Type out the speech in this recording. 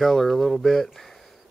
Color a little bit.